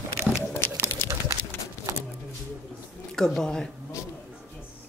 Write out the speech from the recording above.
Goodbye.